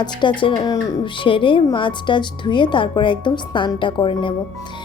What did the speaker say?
Touch সেরে মাছ টাছ ধুয়ে তারপরে একদম স্নানটা করে নেব।